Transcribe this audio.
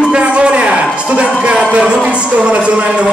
Оля, студентка Тернопільського національного.